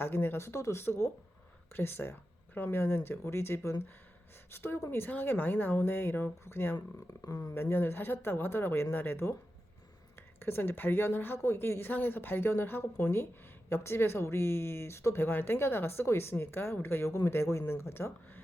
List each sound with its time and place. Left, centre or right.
0.0 s speech: left
7.3 s speech: left
10.4 s speech: left